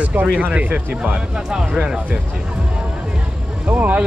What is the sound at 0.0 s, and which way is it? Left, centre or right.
Speech, right.